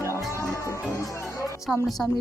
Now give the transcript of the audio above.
সামনাসামনি।